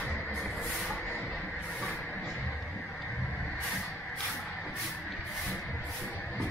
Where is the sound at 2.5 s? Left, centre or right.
Centre.